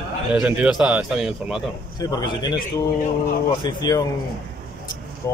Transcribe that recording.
En ese sentido está bien el formato. Sí, porque si tienes tu afición.